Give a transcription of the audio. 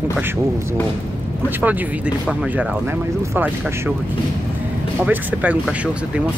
Com cachorros, ou quando a gente fala de vida de forma geral, né? Mas vamos falar de cachorro aqui. Uma vez que você pega um cachorro, você tem uma